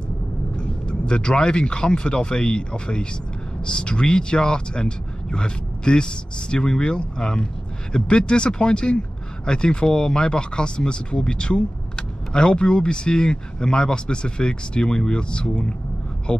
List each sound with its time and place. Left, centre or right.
0.6 s speech: centre